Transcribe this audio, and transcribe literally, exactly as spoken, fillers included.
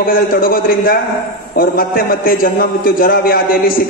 ಯೋಗದಲ್ಲಿ ತೊಡಗೋದ್ರಿಂದ ಅವ್ರು ಮತ್ತೆ ಮತ್ತೆ ಜನ್ಮ ಮೃತ್ಯು ಜರ ವ್ಯಾಧಿಯಲ್ಲಿ.